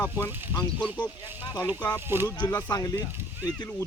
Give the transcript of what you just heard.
आपण अंकलखोप, तालुका पलूस, जिल्हा सांगली येथील.